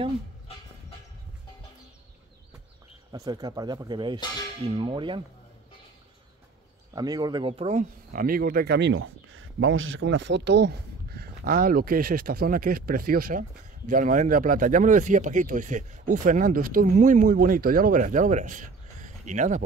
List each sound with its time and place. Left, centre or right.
3.1 s speech: centre
7.0 s speech: centre